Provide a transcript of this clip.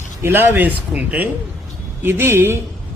ఇలా వేసుకుంటే ఇది.